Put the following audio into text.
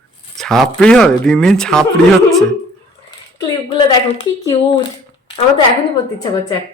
ছাপড়ি হবে, দিন দিন ছাপড়ি হচ্ছে। ক্লিপগুলো দেখো কি কিউট, আমার তো এখনই পড়তে ইচ্ছা করছে।